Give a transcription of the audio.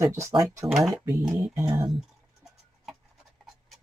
I just like to let it be and